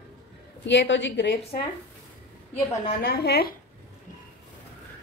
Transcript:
ये तो जी ग्रेप्स हैं, ये बनाना है।